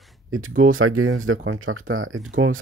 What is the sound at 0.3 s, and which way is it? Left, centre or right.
Speech, right.